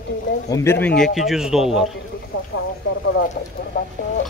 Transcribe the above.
11 200 доллар. Бирдик сатсаңыздар болот. Урматтуу.